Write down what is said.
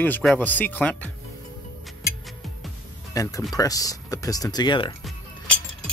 Do is grab a C-clamp and compress the piston together.